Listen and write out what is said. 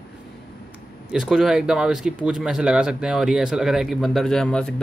इसको जो है एकदम आप इसकी पूंछ में ऐसे लगा सकते हैं और ये ऐसा लग रहा है कि बंदर जो है मस्त एकदम।